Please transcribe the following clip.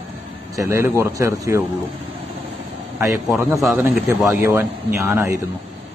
ചിലതിൽ കുറച്ച് ഇറച്ചിയേ ഉള്ളൂ. അയ കുറഞ്ഞ സാധനം കിട്ടിയ ഭാഗ്യവാൻ ഞാനായിരുന്നു.